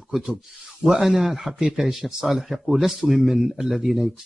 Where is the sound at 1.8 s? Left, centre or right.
Centre.